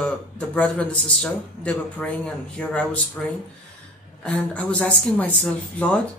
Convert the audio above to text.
The brother and the sister, they were praying, and here I was praying. And I was asking myself, Lord,